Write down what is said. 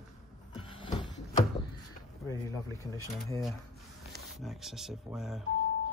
Really lovely condition in here, no excessive wear.